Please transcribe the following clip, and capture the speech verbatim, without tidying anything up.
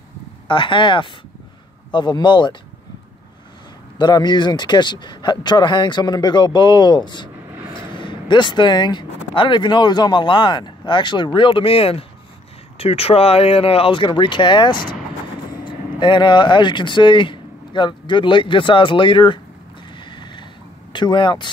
A half of a mullet that I'm using to catch, try to hang some of them big old bulls. This thing, I didn't even know it was on my line. I actually reeled him in to try and uh, I was gonna recast. And uh, as you can see, got a good, good size leader, two ounce.